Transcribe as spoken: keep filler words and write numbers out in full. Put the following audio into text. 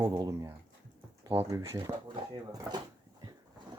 Oldu oğlum ya? Tuhaf bir şey. Bak burada şey var.